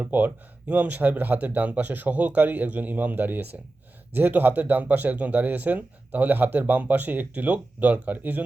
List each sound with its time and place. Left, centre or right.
0.0 s speech: right